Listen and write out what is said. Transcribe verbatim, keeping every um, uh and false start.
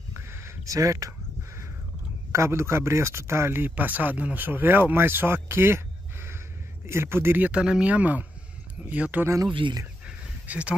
Certo? O cabo do cabresto tá ali passado no sovel, mas só que ele poderia estar na minha mão. E eu tô na novilha. Vocês estão